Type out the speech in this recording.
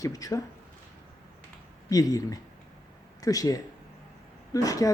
2,5'a 1,20. Köşeye duş geldi.